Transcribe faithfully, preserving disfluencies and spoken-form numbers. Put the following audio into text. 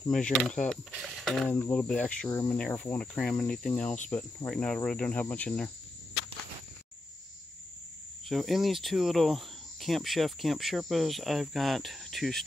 Measuring cup, and a little bit extra room in there if I want to cram anything else, but right now I really don't have much in there. So in these two little Camp Chef Camp Sherpas, I've got two